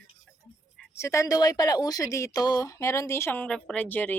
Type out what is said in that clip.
Si Tanduay pala uso dito. Meron din siyang refrigerator.